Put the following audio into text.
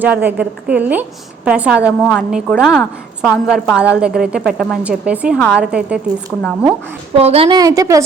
దగ్గరికి వెళ్ళి ప్రసాదము అన్నీ కూడా స్వామివారి పాదాల దగ్గర అయితే పెట్టమని చెప్పేసి హారతి అయితే తీసుకున్నాము. పోగానే అయితే.